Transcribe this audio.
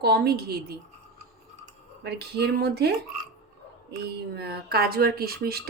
কমই ঘি দিই। এবার ঘিয়ের মধ্যে এই কাজু আর কিশমিশটা।